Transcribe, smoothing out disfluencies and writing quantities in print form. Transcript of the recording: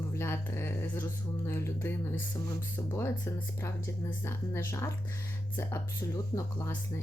Розмовляти з розумною людиною, з самим собою, це насправді не жарт, це абсолютно класна.